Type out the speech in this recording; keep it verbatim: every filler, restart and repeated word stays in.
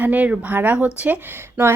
এখানের ভাড়া হচ্ছে নয়।